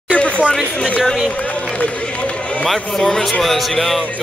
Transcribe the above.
Your performance in the Derby? My performance was, you know, it